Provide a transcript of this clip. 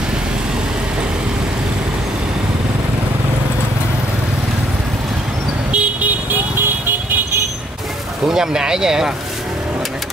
គ្រូញ៉ាំម្នាក់ឯងហ៎? បាទ។